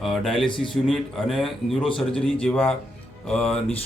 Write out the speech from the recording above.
Dialysis unit અને neurosurgery જેવા.